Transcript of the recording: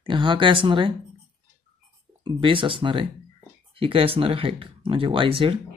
हा काय असणार आहे? बेस असणार आहे. ही काय असणार आहे? हाईट, म्हणजे YZ.